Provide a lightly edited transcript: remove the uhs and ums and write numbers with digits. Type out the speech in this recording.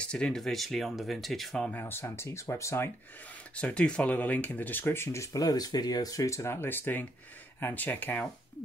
Listed individually on the Vintage Farmhouse Antiques website. So do follow the link in the description just below this video through to that listing and check out.